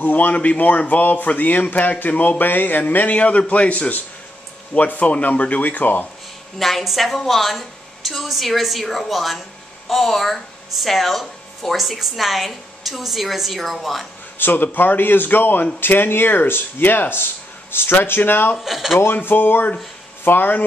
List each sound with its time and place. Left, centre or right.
0.0 s speech: left
6.6 s speech: centre
14.4 s speech: left
18.6 s speech: centre
19.1 s speech: left